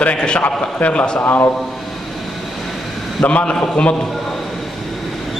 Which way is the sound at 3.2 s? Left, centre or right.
Left.